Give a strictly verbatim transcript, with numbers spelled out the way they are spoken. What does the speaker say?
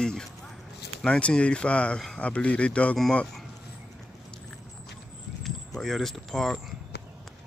nineteen eighty-five, I believe they dug them up. But yeah, this the park.